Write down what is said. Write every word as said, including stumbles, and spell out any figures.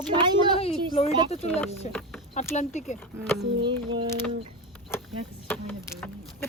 মাছ মনে হয় ফ্লোরিডাতে চলে আসছে, আটলান্টিকে। Moving. Yeah, 'cause it's trying to breathe.